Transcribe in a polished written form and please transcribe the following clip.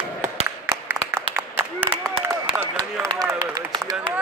Adam yanıyor amına koyayım. İçi yanıyor.